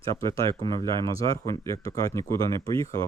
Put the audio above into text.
Ця плита, яку ми вляємо зверху, як то кажуть, нікуди не поїхала.